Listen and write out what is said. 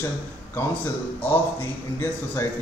Council of the Indian Society.